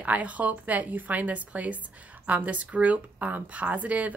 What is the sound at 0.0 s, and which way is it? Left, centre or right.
Speech, right.